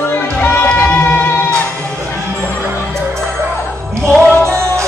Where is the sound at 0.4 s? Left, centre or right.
Left.